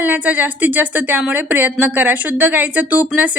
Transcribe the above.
घालण्याचा जास्तीत जास्त त्यामुळे प्रयत्न करा. शुद्ध गाईचं तूप नसेल.